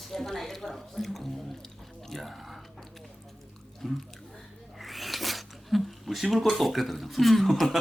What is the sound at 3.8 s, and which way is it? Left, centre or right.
Speech, centre.